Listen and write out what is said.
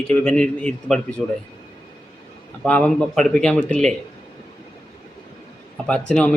ഇവനെ ഇരുത്തി പഠിപ്പിച്ചൂടെ? അപ്പോൾ അവൻ പഠിപ്പിക്കാൻ വിട്ടില്ലേ? അപ്പം അച്ഛനും അമ്മയും.